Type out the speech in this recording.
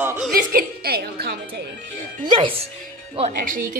This can, hey, I'm commentating. This, well, actually, you can.